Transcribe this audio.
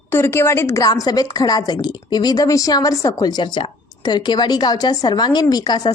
तुर्केवाडीत ग्रामसभेत खडाजंगी, विविध विषयांवर सखोल चर्चा. तुर्केवाडी गावच्या सर्वांगीण विकासासाठी.